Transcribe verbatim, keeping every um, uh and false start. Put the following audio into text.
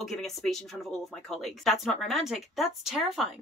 Or giving a speech in front of all of my colleagues. That's not romantic, that's terrifying.